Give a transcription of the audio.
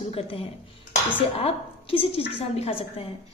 शुरू करते हैं। इसे आप किसी चीज़ के साथ भी खा सकते हैं।